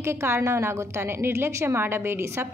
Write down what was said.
ಕಾರಣನಾಗುತ್ತಾನೆ. ನಿರ್ಲಕ್ಷ್ಯ ಮಾಡಬೇಡಿ.